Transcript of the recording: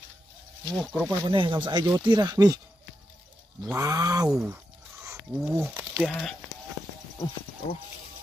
អូគ្រប់ហើយប៉ុណ្ណេះខ្ញុំស្អែកយកទៀតនេះវ៉ាវអូផ្ទះអូ។